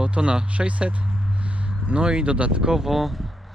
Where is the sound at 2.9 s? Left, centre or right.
Centre.